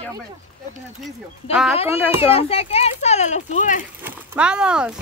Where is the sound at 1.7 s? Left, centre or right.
Left.